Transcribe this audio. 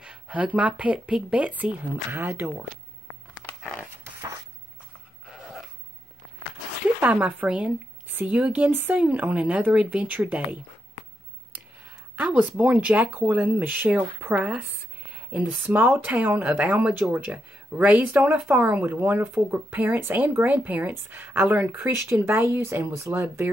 Hug my pet pig Betsy, whom I adore. Goodbye, my friend. See you again soon on another adventure day. I was born Jaqueline Michelle Price in the small town of Alma, Georgia. Raised on a farm with wonderful parents and grandparents, I learned Christian values and was loved very